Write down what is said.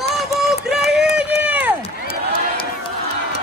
Слава Україні!